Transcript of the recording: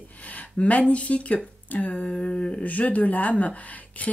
Magnifique jeu de lames créé.